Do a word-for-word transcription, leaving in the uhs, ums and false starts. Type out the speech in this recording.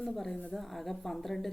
എന്ന് പറയുന്നത് ആകെ പന്ത്രണ്ട്.